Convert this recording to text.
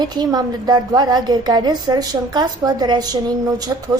મામલતદાર દ્વારા ગેરકાયદેસર શંકાસ્પદ રેશનિંગનો જથ્થો.